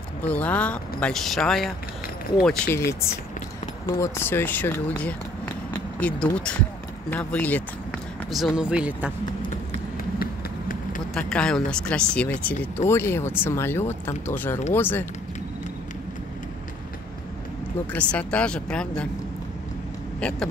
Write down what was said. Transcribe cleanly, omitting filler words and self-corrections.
Была большая очередь. Ну вот все еще люди идут на вылет, в зону вылета. Вот такая у нас красивая территория. Вот самолет, там тоже розы. Ну, красота же, правда? Это